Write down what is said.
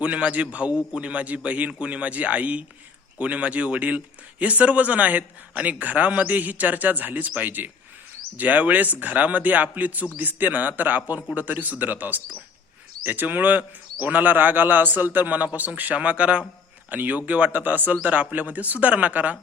कोणी माझे भाऊ, कोणी माझी बहीण, कोणी माझी आई, कोणी माझे वडील, हे सर्वजण आहेत. आणि घरामध्ये ही चर्चा झालीच पाहिजे. ज्यावेळेस घरामध्ये आपली चूक दिसते ना, तर आपण कुठंतरी सुधरत असतो. त्याच्यामुळं कोणाला राग आला असेल तर मनापासून क्षमा करा आणि योग्य वाटत असेल तर आपल्यामध्ये सुधारणा करा.